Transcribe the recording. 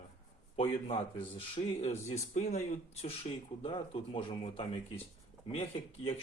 поєднати зі спиною цю шийку. Да? Тут можемо там якийсь мех, якщо.